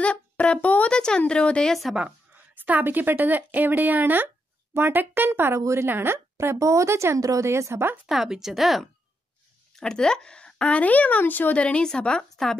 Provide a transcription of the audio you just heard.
പ്രബോധ ചന്ദ്രോദയ സഭ സ്ഥാപിക്കപ്പെട്ടത് എവിടെയാണ്? വടക്കൻ പറവൂരിലാണ് പ്രബോധ ചന്ദ്രോദയ സഭ സ്ഥാപിച്ചത്. അടുത്തത് അരയ വംശോധരണി സഭ.